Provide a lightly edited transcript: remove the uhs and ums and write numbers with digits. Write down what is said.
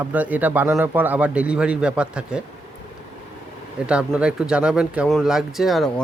আপনার এটা বানানোর পর আবার ডেলিভারির ব্যাপার থাকে। এটা আপনারা একটু জানাবেন কেমন লাগছে। আর।